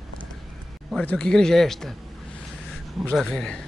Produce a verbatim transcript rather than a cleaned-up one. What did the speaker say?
Ora, então que igreja é esta? Vamos lá ver.